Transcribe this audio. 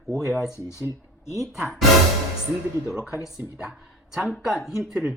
오해와 진실 2탄 말씀드리도록 하겠습니다. 잠깐 힌트를.